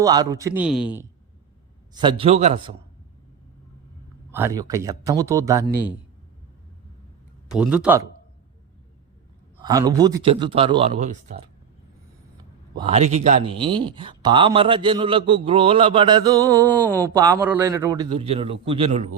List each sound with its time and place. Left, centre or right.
0.0 s speech: centre
1.9 s speech: centre
4.3 s speech: centre
7.4 s speech: centre
9.6 s speech: centre
12.7 s speech: centre
16.5 s a sound: centre
17.0 s speech: centre